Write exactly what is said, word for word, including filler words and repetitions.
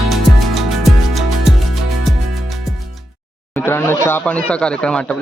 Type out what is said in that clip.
मित्रांनो, चहा पाणीचा कार्यक्रम आटपला.